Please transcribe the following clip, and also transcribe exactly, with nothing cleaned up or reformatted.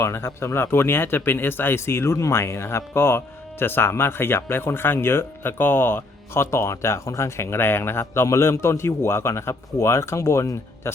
ก่อนนะครับสำหรับตัวนี้จะเป็น SIC รุ่นใหม่นะครับ ก็จะสามารถขยับได้ค่อนข้างเยอะ แล้วก็ข้อต่อจะค่อนข้างแข็งแรงนะครับ เรามาเริ่มต้นที่หัวก่อนนะครับ หัวข้างบนจะ